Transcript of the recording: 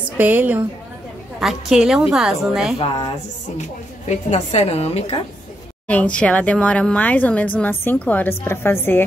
Espelho. Aquele é um vaso, né? Vaso, sim. Feito na cerâmica. Gente, ela demora mais ou menos umas 5 horas pra fazer.